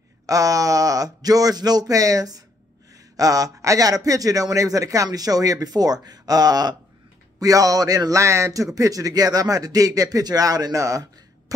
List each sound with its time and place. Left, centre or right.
0.3 s a man's voice: right
7.3 s a man's voice: right